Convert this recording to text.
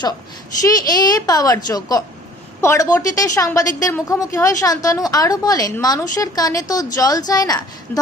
CAA পাওয়ার যোগ্য। পরবর্তীতে সাংবাদিকদের মুখোমুখি হয়ে শান্তনু আরও বলেন, মানুষের কানে তো জল যায় না।